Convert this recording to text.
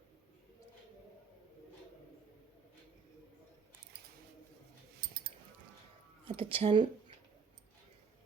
आता छान.